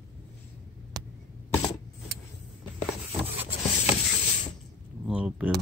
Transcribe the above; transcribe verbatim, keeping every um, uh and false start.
A little bit of